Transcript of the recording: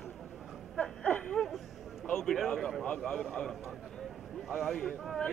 ఆగు బిడ్డ, ఆగురమ్మా, ఆగు, ఆగు, ఆగురమ్మా. ఆగు, ఆగు.